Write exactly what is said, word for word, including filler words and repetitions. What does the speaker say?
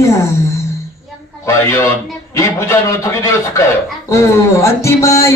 과연 이 부자는 어떻게 되었을까요? ओ, अन्तिममा।